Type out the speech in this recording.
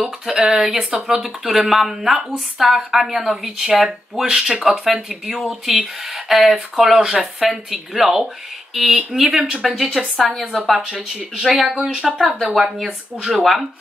Jest to produkt, który mam na ustach, a mianowicie błyszczyk od Fenty Beauty w kolorze Fenty Glow. I nie wiem, czy będziecie w stanie zobaczyć, że ja go już naprawdę ładnie zużyłam.